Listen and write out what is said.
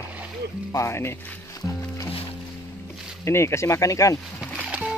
Wah, ini. Ini kasih makan ikan.